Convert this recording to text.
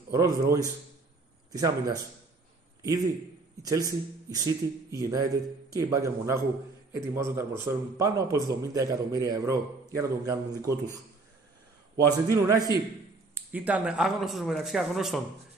Rolls Royce της άμυνας. Ήδη η Chelsea, η City, η United και η Bayern Μονάχου ετοιμάζονται να προσφέρουν πάνω από 70 εκατομμύρια ευρώ για να τον κάνουν δικό τους. Ο Αζεντίν Ουνάχι ήταν άγνωστος μεταξύ αγνώστων.